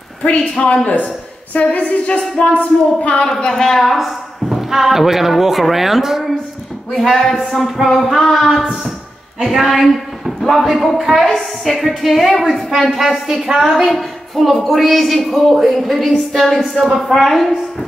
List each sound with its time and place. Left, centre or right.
0.8 s a woman's voice: left
3.6 s speech: centre
7.6 s a woman's voice: centre